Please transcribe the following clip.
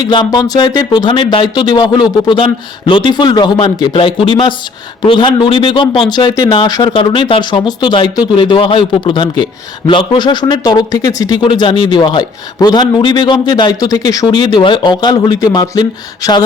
গ্রাম পঞ্চায়েতের প্রধানের দায়িত্ব দেওয়া হলো উপপ্রধান লতিফুল রহমানকে। প্রায় 20 মাস প্রধান নুরি বেগম পঞ্চায়েতে না আসার কারণে তার সমস্ত দায়িত্ব তুলে দেওয়া হয় উপপ্রধানকে। ব্লক প্রশাসনের তরফ থেকে চিঠি করে জানিয়ে দেওয়া হয়, প্রধান নুরি বেগমকে দায়িত্ব থেকে সরিয়ে দেওয়ায় অকাল হোলিতে মাতলেন সাধারণ।